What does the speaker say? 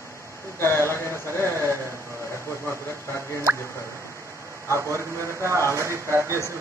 ఇంకా ఎలాగైనా సరే head post master గారు స్టార్ట్ చేయండి అని చెప్పారు. ఆ కోరిక మీదట ఆల్రెడీ స్టార్ట్ చేసి.